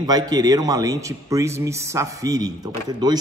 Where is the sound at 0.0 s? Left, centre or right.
Centre.